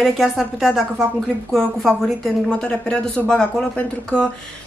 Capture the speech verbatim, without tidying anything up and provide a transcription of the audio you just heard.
Chiar s-ar putea, dacă fac un clip cu, cu favorite în următoarea perioadă, să o bag acolo, pentru că